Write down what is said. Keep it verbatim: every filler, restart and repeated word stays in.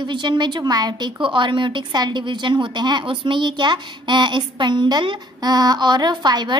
Division में जो miotic और meiotic cell division होते हैं उसमें ये क्या स्पंडल और फाइबर।